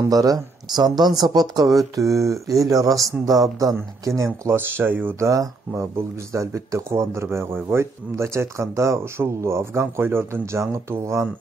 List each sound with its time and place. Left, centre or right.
0.1 s speech: right
2.0 s speech: right
4.0 s speech: right
5.2 s speech: right
5.7 s speech: right